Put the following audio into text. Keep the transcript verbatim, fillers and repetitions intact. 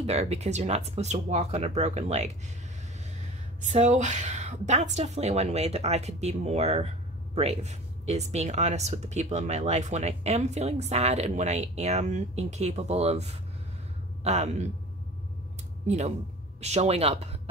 Either, because you're not supposed to walk on a broken leg. So that's definitely one way that I could be more brave, is being honest with the people in my life when I am feeling sad and when I am incapable of, um, you know, showing up.